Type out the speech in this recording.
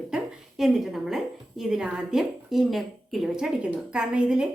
കിട്ടും. എന്നിട്ട് നമ്മൾ ഇതിലാദ്യം ഈ നെക്കിൽ വെച്ച് അടിക്കുന്നു. കാരണം ഇതിൽ